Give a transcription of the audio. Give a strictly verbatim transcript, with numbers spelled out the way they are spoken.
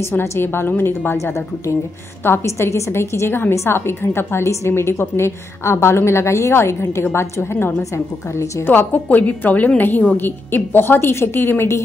होना चाहिए बालों में, नहीं तो बाल ज़्यादा टूटेंगे। तो आप इस तरीके से नहीं कीजिएगा, हमेशा आप एक घंटा पहले इस रेमेडी को अपने बालों में लगाइएगा और एक घंटे के बाद जो है नॉर्मल शैम्पू कर लीजिएगा, तो आपको कोई भी प्रॉब्लम नहीं होगी। ये बहुत ही इफेक्टिव रेमेडी।